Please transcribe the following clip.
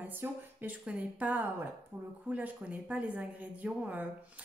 Mais je connais pas, voilà, pour le coup là je connais pas les ingrédients.